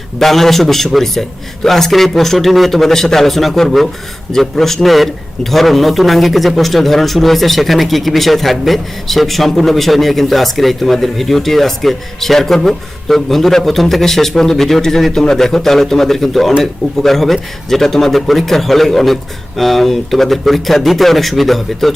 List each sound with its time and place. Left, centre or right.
0.2 s a man's voice: centre